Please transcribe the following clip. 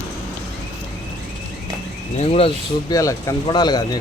నేను కూడా చూపించాలి, కనపడాలి కదా నీకు.